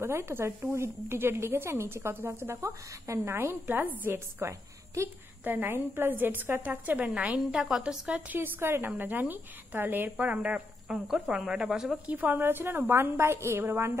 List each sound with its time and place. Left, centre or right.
0.0 s a woman's voice: right
4.0 s a woman's voice: right
5.4 s a woman's voice: right
7.3 s speech: centre
8.1 s a woman's voice: right
8.5 s a woman's voice: right; by 10.6 s centre
10.9 s speech: centre
12.1 s a woman's voice: right